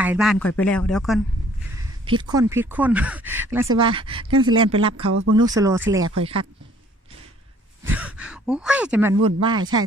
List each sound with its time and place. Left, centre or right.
0.0 s speech: centre
1.8 s speech: centre
7.8 s speech: centre